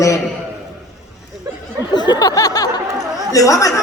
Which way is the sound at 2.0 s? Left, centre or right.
Left.